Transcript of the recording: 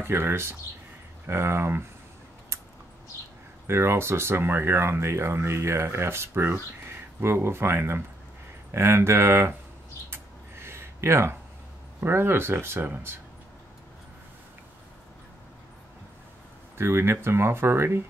Binoculars. They're also somewhere here on the F sprue. We'll find them. And yeah, where are those F7s? Did we nip them off already?